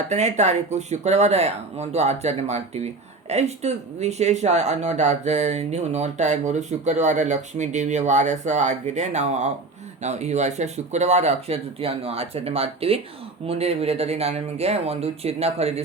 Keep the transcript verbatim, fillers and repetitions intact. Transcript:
ಹತ್ತನೇ ತಾರೀಕು ಶುಕ್ರವಾರ ಒಂದು ಆಚರಣೆ ಮಾಡ್ತೀವಿ. ಎಷ್ಟು ವಿಶೇಷ ಅನ್ನೋದಾದರೆ, ನೀವು ನೋಡ್ತಾ ಇರ್ಬೋದು, ಶುಕ್ರವಾರ ಲಕ್ಷ್ಮೀ ದೇವಿಯ ವಾರ ಸಹ ಆಗಿದೆ. ನಾವು ನಾವು ಈ ವರ್ಷ ಶುಕ್ರವಾರ ಅಕ್ಷಯ ತೃತೀಯನ್ನು ಆಚರಣೆ ಮಾಡ್ತೀವಿ. ಮುಂದಿನ ವಿಡಿಯೋದಲ್ಲಿ ನಾನು ನಿಮಗೆ ಒಂದು ಚಿನ್ನ ಖರೀದಿ.